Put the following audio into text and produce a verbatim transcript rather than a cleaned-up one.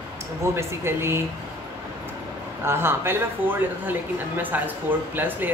वो बेसिकली हाँ पहले मैं फोर लेता था, लेकिन अभी मैं size four plus ले।